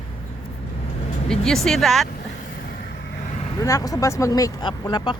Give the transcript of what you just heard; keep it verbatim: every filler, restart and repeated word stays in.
Did you see that? Doon na ako sa bus mag-makeup. Wala pa.